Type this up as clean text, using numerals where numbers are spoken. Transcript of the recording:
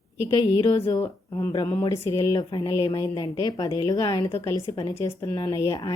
ఇక ఈరోజు బ్రహ్మముడి సీరియల్లో ఫైనల్ ఏమైందంటే, 10 ఏళ్ళుగా ఆయనతో కలిసి పనిచేస్తున్నానయ్యా.